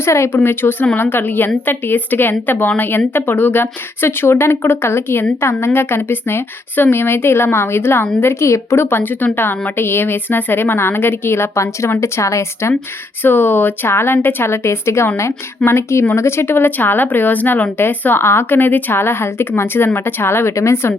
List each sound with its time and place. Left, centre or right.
0.0 s speech: left
13.2 s speech: left